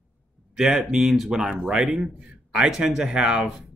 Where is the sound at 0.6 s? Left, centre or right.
Centre.